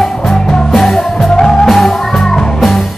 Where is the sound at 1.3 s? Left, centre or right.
Centre.